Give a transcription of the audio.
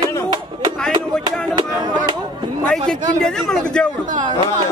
ఆయన వచ్చాడు మానవాడు పైకి ఎక్కిండేదే మనకు దేవుడు.